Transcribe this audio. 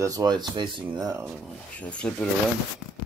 That's why it's facing that other way. Should I flip it around?